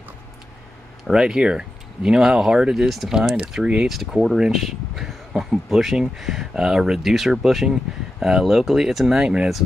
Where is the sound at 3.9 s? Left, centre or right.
Centre.